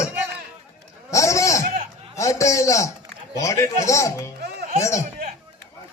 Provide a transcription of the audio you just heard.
ಯಾರು ಬಾ, ಅಡ್ಡ ಇಲ್ಲ. ಬಾಡಿ. ಅದ ಬೇಡ.